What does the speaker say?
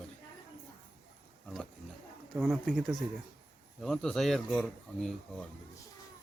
আর মাতি না। তখন আপনি কিতা চাইবেন? এখন তো চাই আর গড় আমি পাওয়ার।